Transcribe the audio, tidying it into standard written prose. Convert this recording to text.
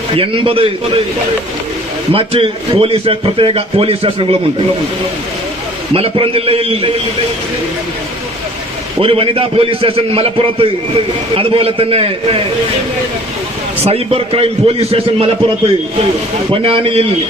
80 മറ്റ് പ്രത്യേക പോലീസ് സ്റ്റേഷനുകളുമുണ്ട്. മലപ്പുറം ജില്ലയിൽ ഒരു വനിതാ പോലീസ് സ്റ്റേഷൻ മലപ്പുറത്ത്, അതുപോലെ തന്നെ cyber crime police station മലപ്പുറത്ത്, പൊന്നാനിയിൽ.